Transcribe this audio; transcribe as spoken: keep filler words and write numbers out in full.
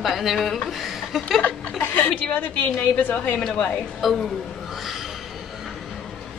Back in the room. Would you rather be in Neighbours or Home and Away? Oh.